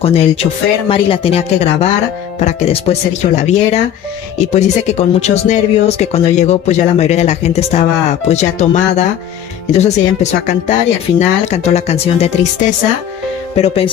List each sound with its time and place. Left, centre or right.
0.0 s speech: left